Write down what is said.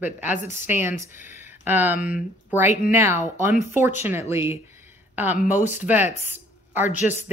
But as it stands right now, unfortunately, most vets are just,